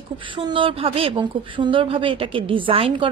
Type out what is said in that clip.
খুব সুন্দরভাবে এবং খুব সুন্দরভাবে এটাকে ডিজাইন করা।